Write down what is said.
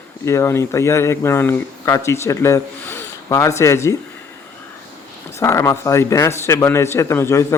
એવાની તૈયાર, એક મહિનાની કાચી છે એટલે વાર છે હજી. સારામાં સારી ભેંસ છે, બને છે, તમે જોઈ શકો.